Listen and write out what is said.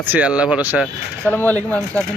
আছি আল্লাহ ভরসা। আসসালামু আলাইকুম, আমি শাফিন।